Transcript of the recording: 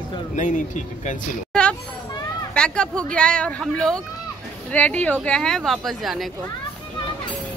नहीं नहीं ठीक है, कैंसिल हो। सब पैकअप हो गया है और हम लोग रेडी हो गए हैं वापस जाने को।